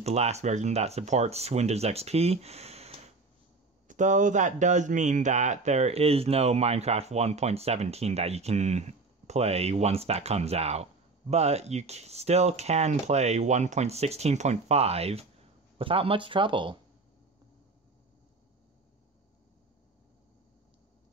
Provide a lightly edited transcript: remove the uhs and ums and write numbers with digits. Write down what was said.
The last version that supports Windows XP. Though that does mean that there is no Minecraft 1.17 that you can play once that comes out. But you still can play 1.16.5 without much trouble.